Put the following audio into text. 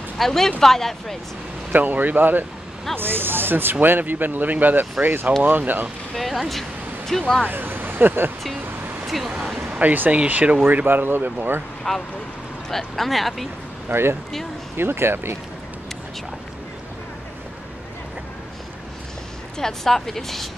I live by that phrase. Don't worry about it? I'm not worried about it. Since when have you been living by that phrase? How long now? Very long. Too long. Too long. Are you saying you should have worried about it a little bit more? Probably. But I'm happy. Are you? Yeah. You look happy. I try. Dad, stop videotaping.